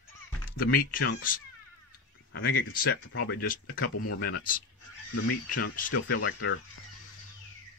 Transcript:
The meat chunks, I think it could set for probably just a couple more minutes. The meat chunks still feel like they're